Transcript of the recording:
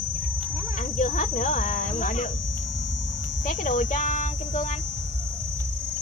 Ăn chưa hết nữa mà ông nội được. Xé cái đùi cho Kim Cương anh.